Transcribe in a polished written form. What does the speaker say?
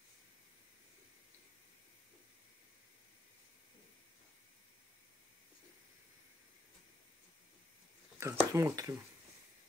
Так, смотрим.